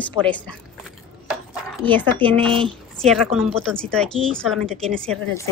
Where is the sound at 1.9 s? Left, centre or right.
Centre.